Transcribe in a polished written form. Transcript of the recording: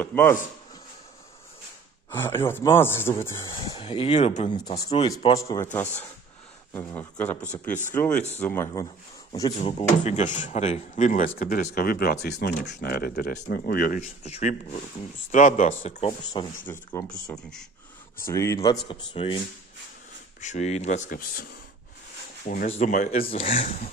Maz. Ļoti maz, es domāju, īra un tās skrūvītes pārskrūvēt tās, katrā pusē 5 skrūvītes, es domāju, un šis būs vienkārši arī linolejs, kad derēs kā vibrācijas noņemšanai arī derēs. Nu, jo viņš taču strādās ar kompresoru, viņš ir kompresors, viņš tas vīna ledskaps, vīna, bišķi vīna ledskaps. Un es domāju, es.